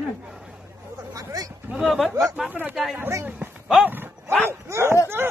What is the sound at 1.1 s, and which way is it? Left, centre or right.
Speech, right.